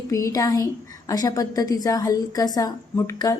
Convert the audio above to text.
पीठ आहे. अशा पद्धतीचा हलकासा मुटका.